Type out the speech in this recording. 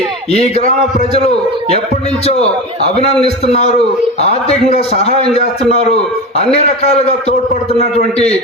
ఈ గ్రామ ప్రజలు ఎప్పటి నుంచో అభినందిస్తున్నారు, ఆర్థికంగా సహాయం చేస్తున్నారు, అన్ని రకాలుగా తోడ్పడుతున్నటువంటి.